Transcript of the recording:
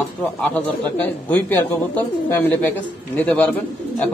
মাত্র 8,000 টাকায় দুই পেয়ার কবুতর ফ্যামিলি প্যাকেজ নিতে পারবেন। এখন।